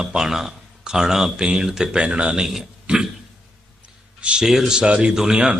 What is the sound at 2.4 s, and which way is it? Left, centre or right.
Speech, centre.